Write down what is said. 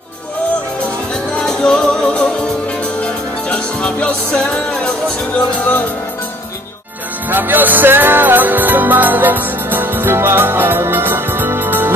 And I just have yourself to the love. Just have yourself to my lips, to my arms.